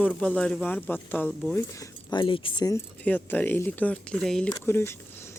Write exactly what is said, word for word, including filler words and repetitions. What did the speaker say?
Torbaları var battal boy. Balex'in fiyatları elli dört lira elli kuruş.